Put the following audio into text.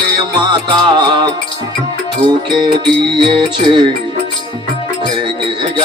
মাতা ঠুকে দিয়েছে, ভেঙে।